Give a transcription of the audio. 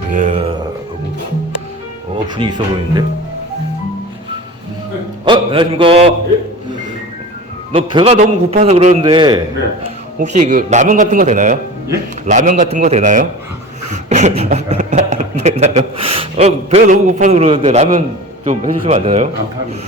예, 분위기 있어 보이는데? 안녕하십니까. 너 배가 너무 고파서 그러는데, 혹시 그 라면 같은 거 되나요? 예? 라면 같은 거 되나요? 안 되나요? 배가 너무 고파서 그러는데 라면 좀 해주시면 안 되나요? 안 팝니다.